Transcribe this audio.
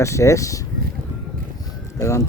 শেষ। তখন।